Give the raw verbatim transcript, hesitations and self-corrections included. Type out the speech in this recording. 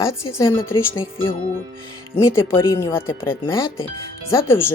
З геометричних фігур, вміти порівнювати предмети за довжиною.